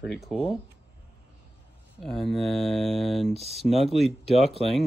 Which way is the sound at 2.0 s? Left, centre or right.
Centre.